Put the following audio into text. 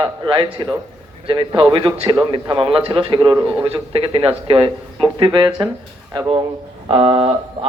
রায় ছিল, যে মিথ্যা অভিযোগ ছিল, মিথ্যা মামলা ছিল, সেগুলোর অভিযোগ থেকে তিনি আজকে মুক্তি পেয়েছেন এবং।